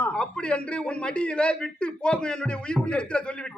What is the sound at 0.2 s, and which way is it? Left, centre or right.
A man's voice, centre.